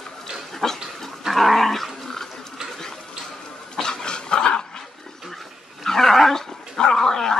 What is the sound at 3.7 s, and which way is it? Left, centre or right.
Dog, centre.